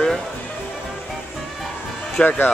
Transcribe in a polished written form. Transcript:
Check out.